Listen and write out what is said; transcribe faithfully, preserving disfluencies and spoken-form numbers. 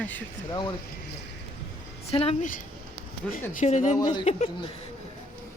Şurada. Selamünaleyküm. Selam ver. Gördün mü? Şöyle döndür. Selamünaleyküm cümle.